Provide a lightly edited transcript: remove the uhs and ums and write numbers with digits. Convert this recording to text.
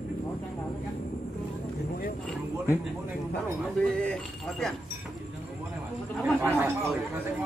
Lebih latihan.